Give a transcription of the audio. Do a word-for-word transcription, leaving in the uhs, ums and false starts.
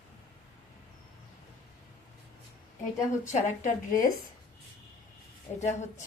এটা হচ্ছে আর একটা ড্রেস, এটা হচ্ছে।